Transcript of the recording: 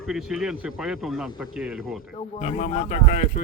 Переселенцы, поэтому нам такие льготы. А мама такая, что